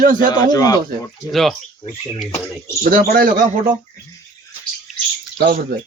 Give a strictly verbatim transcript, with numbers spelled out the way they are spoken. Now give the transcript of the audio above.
છે તો હું વાંધો છે? જો. બધાને પડાઈ લો કા ફોટો? લાવો ભરતભાઈ.